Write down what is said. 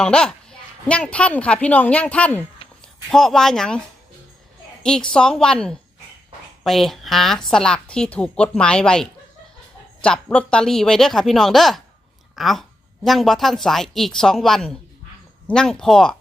องเด้อ ยังทันค่ะพี่น้องยังทันเพราะว่าหยัง อีก2 วัน ไปหาสลากที่ถูกกฎหมายไว้ จับลอตเตอรี่ไว้เด้อค่ะพี่น้องเด้อ เอายังบ่ทันสายอีก2 วัน ยังพอ